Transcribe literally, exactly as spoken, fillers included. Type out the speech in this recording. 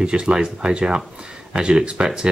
It just lays the page out as you'd expect it.